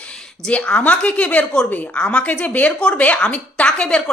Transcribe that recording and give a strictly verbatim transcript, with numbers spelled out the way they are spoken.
যে আমাকে কে বের করবে, আমাকে যে বের করবে আমি তাকে বের।